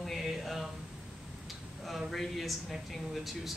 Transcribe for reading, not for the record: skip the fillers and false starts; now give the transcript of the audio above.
Only a radius connecting the two.